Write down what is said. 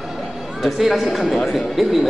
女性らしい観点ですね。レフリーの。